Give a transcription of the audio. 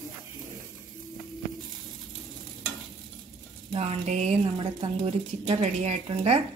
ദാണ്ടേ നമ്മുടെ tandoori chicken ready ആയിട്ടുണ്ട്.